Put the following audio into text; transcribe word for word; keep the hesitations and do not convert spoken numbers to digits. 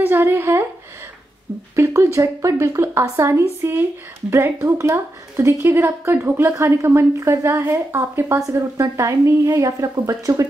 जा रहे हैं बिल्कुल झटपट, बिल्कुल आसानी से ब्रेड ढोकला। तो देखिए, अगर आपका ढोकला खाने का मन कर रहा है, आपके पास अगर उतना टाइम नहीं है या फिर आपको बच्चों के।